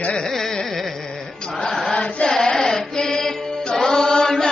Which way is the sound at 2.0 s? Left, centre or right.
Left.